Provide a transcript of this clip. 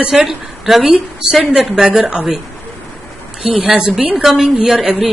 Said, Ravi, send that beggar away. He has been coming here every